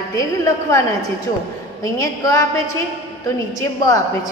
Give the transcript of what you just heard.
તે લખવાના છે. જો અહીંયા ક આપે છે તો નીચે બ આપે છે.